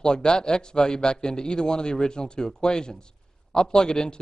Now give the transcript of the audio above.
Plug that x value back into either one of the original two equations. I'll plug it into